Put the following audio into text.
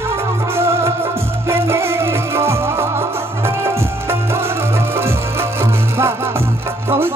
तो ये मेरी मोहब्बत। वाह, बहुत।